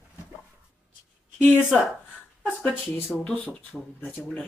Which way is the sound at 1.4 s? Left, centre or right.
Left.